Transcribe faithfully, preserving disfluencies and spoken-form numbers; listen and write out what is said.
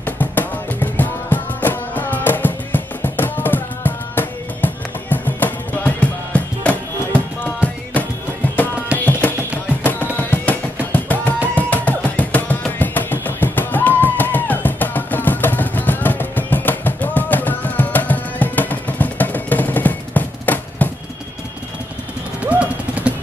Are you mine? Alright. Are you mine? Are you mine? Are you mine? Are you mine? Are you mine? Are you mine? Are you mine? Alright.